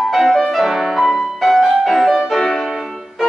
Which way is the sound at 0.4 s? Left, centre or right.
Centre.